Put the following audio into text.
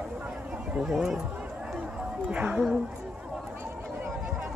Ayan.